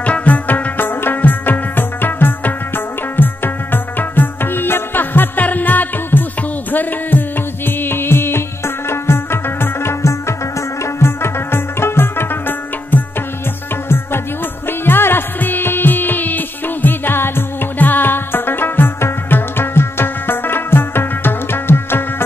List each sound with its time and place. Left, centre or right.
0.0 s music: left